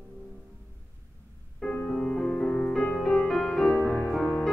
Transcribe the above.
(no speech)